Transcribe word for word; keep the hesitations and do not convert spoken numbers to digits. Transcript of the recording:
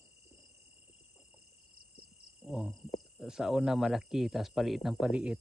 Oh, sa una malaki, tapos paliit ng paliit.